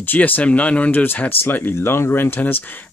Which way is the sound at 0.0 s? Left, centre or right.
Left.